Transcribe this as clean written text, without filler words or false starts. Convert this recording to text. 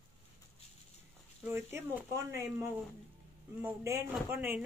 Rồi tiếp một con này màu đen mà con này.